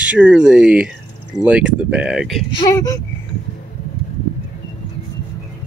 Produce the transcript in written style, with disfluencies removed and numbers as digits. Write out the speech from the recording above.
Sure they like the bag.